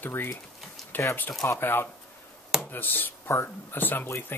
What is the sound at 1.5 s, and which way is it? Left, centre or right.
Speech, left.